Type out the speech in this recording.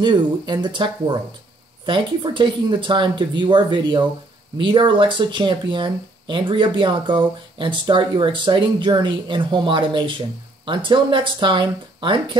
New in the tech world. Thank you for taking the time to view our video, meet our Alexa champion, Andrea Bianco, and start your exciting journey in home automation. Until next time, I'm Kevin.